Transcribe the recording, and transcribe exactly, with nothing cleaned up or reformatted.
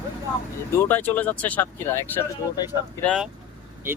দুটোটাই চলে যাচ্ছে সাতক্ষীরা, একসাথে দুটোটাই সাতক্ষীরা। এই।